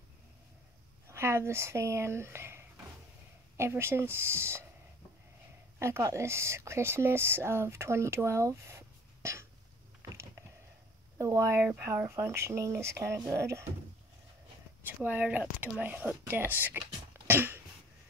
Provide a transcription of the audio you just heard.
I've had this fan ever since I got this Christmas of 2012. The wire power functioning is kind of good. It's wired up to my hook desk.